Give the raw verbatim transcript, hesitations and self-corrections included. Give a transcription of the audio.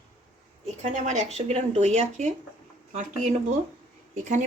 এখানে আমার একশো গ্রাম দই আছে, ফাটিয়ে নেবো। এখানে।